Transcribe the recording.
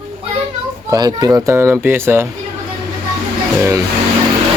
Kahit pinalitan na ng pyesa. Ayan.